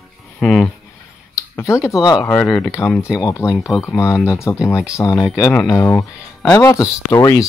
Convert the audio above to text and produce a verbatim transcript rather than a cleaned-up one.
Hmm. I feel like it's a lot harder to commentate while playing Pokemon than something like Sonic. I don't know. I have lots of stories.